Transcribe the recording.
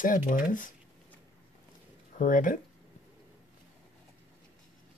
Said was Ribbit.